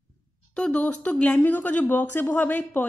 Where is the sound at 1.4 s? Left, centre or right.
Left.